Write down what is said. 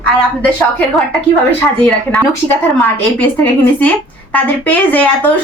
আর আপনাদের শখের ঘরটা কিভাবে সাজিয়ে রাখেন। নকশিকাঁথার মাঠ এই পেজ থেকে কিনেছি। তাদের পেজে এত